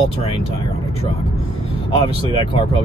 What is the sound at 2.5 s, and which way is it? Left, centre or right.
Speech, centre.